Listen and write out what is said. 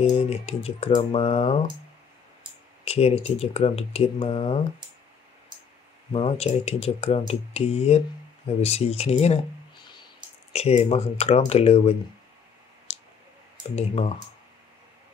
នេះទាញចុះក្រោមមក OK នេះទាញចុះក្រោមតិចទៀតមកចានេះទាញចុះក្រោមតិចទៀតឲ្យវាស៊ីគ្នាណា។ OK មកខាងក្រោមទៅលើវិញនេះមក។